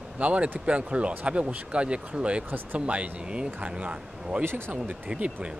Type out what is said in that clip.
나만의 특별한 컬러, 450가지의 컬러의 customizing이 가능한. 와, 이 색상 근데 되게 이쁘네요.